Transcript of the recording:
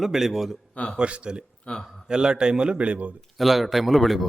ಬೆಳಿಬೋದು ವರ್ಷದಲ್ಲಿ, ಎಲ್ಲ ಟೈಮಲ್ಲೂ ಬೆಳಿಬೋದು. ಎಲ್ಲ ಟೈಮಲ್ಲೂ ಬೆಳಿಬೋದು.